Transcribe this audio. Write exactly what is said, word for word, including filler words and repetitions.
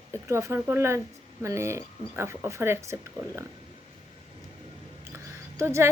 একটু অফার করলাম, মানে অফার অ্যাকসেপ্ট করলাম। তো যাই।